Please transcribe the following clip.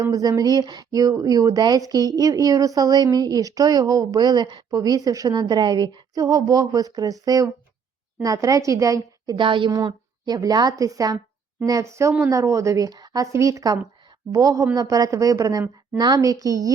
В землі іудейській і в Єрусалимі, і що його вбили, повісивши на древі. Цього Бог воскресив на третій день і дав йому являтися не всьому народові, а свідкам, Богом наперед вибраним, нам, які